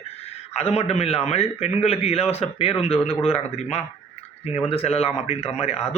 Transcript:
அது மட்டும் இல்லாமல் பெண்களுக்கு இலவச பேருந்து வந்து கொடுக்குறாங்க தெரியுமா, நீங்கள் வந்து செல்லலாம் அப்படின்ற மாதிரி. அது.